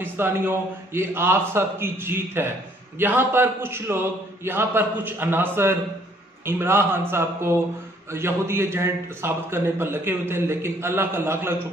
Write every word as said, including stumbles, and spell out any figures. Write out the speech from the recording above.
पाकिस्तानियों, ये आप सब की जीत है। यहाँ पर कुछ लोग, यहाँ पर कुछ अनासर इमरान खान साहब को यहूदी एजेंट साबित करने पर लगे हुए थे, लेकिन अल्लाह का लाख लाख।